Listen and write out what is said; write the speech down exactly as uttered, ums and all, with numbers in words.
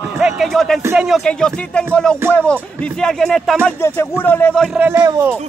Es que yo te enseño que yo sí tengo los huevos. Y si alguien está mal, de seguro le doy relevo.